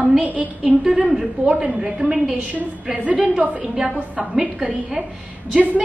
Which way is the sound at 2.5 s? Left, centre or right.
Right.